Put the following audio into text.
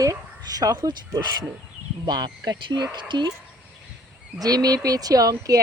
সহজ প্রশ্ন, মাপকাঠি একটি। যে মেয়ে পেয়েছে অঙ্কে।